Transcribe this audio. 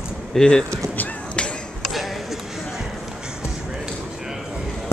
Yeah.